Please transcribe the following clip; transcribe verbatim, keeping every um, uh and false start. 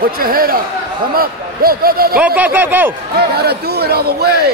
Put your head up. Come up. Go, go, go, go. Go, go, go, go. You gotta do it all the way.